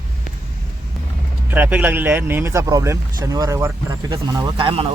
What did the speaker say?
Traffic लागलेली आहे, नेहमीचा प्रॉब्लेम. शनिवार रविवार ट्रॅफिकच म्हणावं, काय म्हणावं.